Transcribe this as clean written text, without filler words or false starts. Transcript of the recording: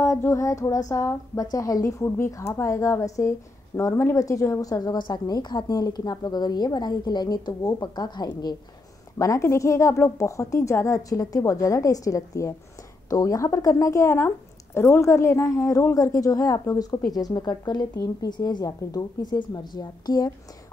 जो है थोड़ा सा बच्चा हेल्दी फूड भी खा पाएगा। वैसे नॉर्मली बच्चे जो है वो सरसों का साग नहीं खाते हैं, लेकिन आप लोग अगर ये बना के खिलाएंगे तो वो पक्का खाएंगे। बना के देखिएगा आप लोग, बहुत ही ज़्यादा अच्छी लगती है, बहुत ज़्यादा टेस्टी लगती है। तो यहाँ पर करना क्या है ना, रोल कर लेना है। रोल करके जो है आप लोग इसको पीसेस में कट कर ले, 3 पीसेस या फिर 2 पीसेस, मर्जी आपकी है।